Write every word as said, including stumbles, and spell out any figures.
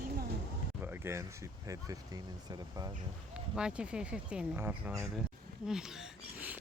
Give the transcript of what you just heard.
But again, she paid fifteen instead of five. Yeah. Why she pay fifteen? I have no idea.